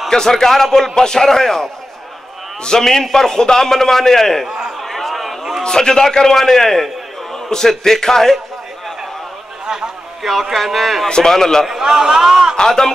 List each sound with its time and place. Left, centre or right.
0.1 s a man's voice: centre
0.9 s a man's voice: left
2.8 s a man's voice: centre
4.5 s a sound: right
4.7 s a sound: centre
5.6 s a man's voice: left
7.3 s a sound: centre
7.8 s a man's voice: centre
10.5 s speech: centre
11.1 s a man's voice: left
11.8 s a man's voice: centre
12.5 s a man's voice: centre